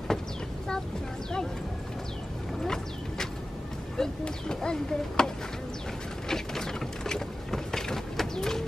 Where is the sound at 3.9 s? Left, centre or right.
Centre.